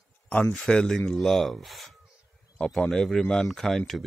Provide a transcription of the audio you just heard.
unfailing love upon every mankind to be.